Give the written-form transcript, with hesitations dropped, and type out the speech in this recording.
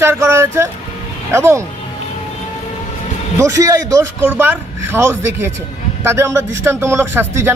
করা হয়েছে এবং দোষীরাই দোষ করবার সাহস দেখিয়েছে, তাদের আমরা দৃষ্টান্তমূলক শাস্তি জানাই।